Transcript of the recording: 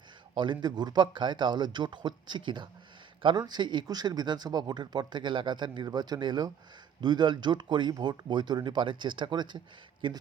অলিন্দে ঘুরপাক খায় তা হলো জোট হচ্ছে কি না। কারণ সেই 21-এর বিধানসভা ভোটের পর থেকে লাগাতার নির্বাচনে এলেও দুই দল জোট করেই ভোট বৈতরণী পারের চেষ্টা করেছে, কিন্তু।